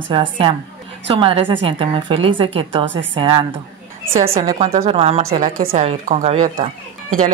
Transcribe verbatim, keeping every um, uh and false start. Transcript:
Sebastián. Su madre se siente muy feliz de que todo se esté dando. Sebastián le cuenta a su hermana Marcela que se va a ir con Gaviota. Ella le